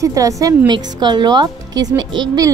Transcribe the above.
अच्छी तरह से मिक्स कर लो आप कि इसमें एक भी।